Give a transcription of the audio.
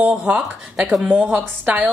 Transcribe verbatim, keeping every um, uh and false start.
Mohawk, like a mohawk style.